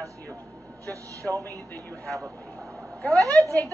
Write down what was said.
Ask you, just show me that you have a baby. Go ahead, take